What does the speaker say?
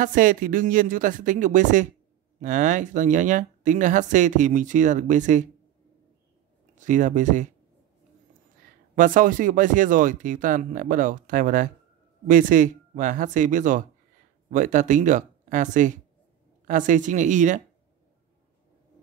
HC thì đương nhiên chúng ta sẽ tính được BC. Đấy, chúng ta nhớ nhé. Tính được HC thì mình suy ra được BC. Suy ra BC. Và sau khi suy được BC rồi thì chúng ta lại bắt đầu thay vào đây. BC và HC biết rồi. Vậy ta tính được AC. AC chính là Y đấy.